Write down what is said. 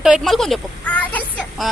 ఇటు మల్కొని చెప్పు. తెలుసు.